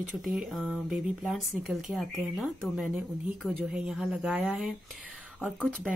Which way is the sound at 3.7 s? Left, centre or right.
Centre.